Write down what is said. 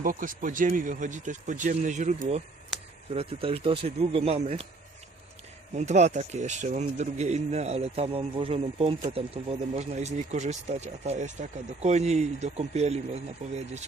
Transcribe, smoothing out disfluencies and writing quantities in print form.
Głęboko z podziemi wychodzi, to jest podziemne źródło, które tutaj już dosyć długo mamy. Mam dwa takie jeszcze, mam drugie inne, ale tam mam włożoną pompę, tam tą wodę można i z niej korzystać, a ta jest taka do koni i do kąpieli, można powiedzieć.